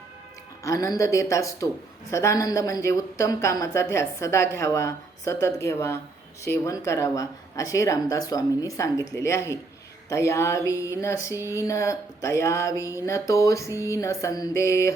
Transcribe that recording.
आनंद देत असतो. सदानंद म्हणजे उत्तम कामाचा ध्यास सदा घ्यावा, सतत घ्यावा, सेवन करावा असे रामदास स्वामींनी सांगितलेले आहे. तयावीन तो सीन संदेह.